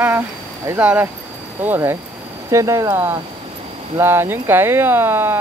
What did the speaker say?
Ấy ra đây, tôi có thể trên đây là những cái.